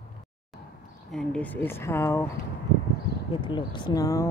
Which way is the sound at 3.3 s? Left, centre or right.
Left.